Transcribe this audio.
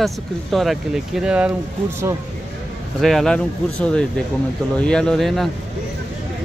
Suscriptora que le quiere dar un curso, regalar un curso de cosmetología a Lorena.